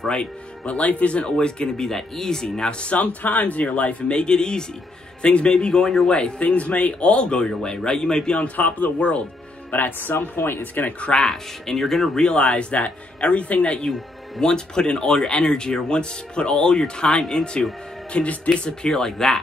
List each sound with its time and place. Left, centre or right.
0.1 s speech: left
1.9 s speech: centre
2.9 s speech: left
3.6 s speech: left
6.4 s speech: left; by 8.4 s centre
8.5 s speech: left
9.7 s speech: left
11.0 s speech: left
12.3 s speech: left
18.1 s speech: left; by 19.3 s centre